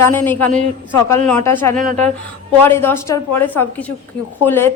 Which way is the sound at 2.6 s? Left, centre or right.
Centre.